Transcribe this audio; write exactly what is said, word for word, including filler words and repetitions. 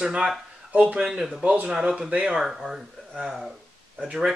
Are not opened or the bowls are not opened, they are, are uh, a direct.